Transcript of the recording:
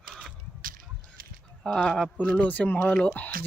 పులులు, సింహాలు.